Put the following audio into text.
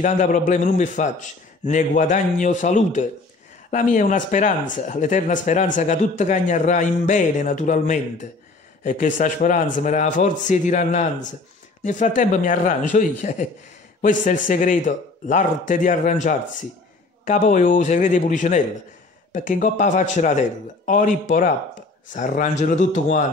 Tanta problemi nun m' 'e faccio, ne guadagno salute. La mia è una speranza, l'eterna speranza ca tutto cagnarrà in bene, naturalmente. E chesta speranza me dà 'a forza 'e tirà annanze. Nel frattempo mi arrangio io. Questo è il segreto, l'arte di arrangiarsi. Ca poi è 'o segreto 'e Pulicenella, pecché 'ncopp' 'a faccia d' 'a terra, o rip o rap, s'arrangiano tutte quante.